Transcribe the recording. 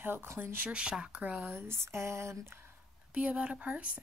Help cleanse your chakras and be a better person.